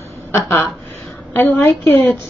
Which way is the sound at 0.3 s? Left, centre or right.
Left.